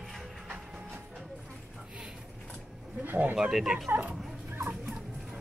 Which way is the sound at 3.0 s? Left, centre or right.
Right.